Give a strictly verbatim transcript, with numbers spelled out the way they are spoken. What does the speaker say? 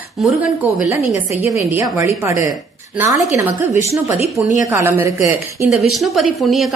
முருகன் கோவில்ல நீங்க செய்ய வேண்டிய வழிபாடு. நாளைக்கு நமக்கு விஷ்ணுபதி புண்ணிய காலம் இருக்கு. இந்த விஷ்ணுபதி புண்ணிய.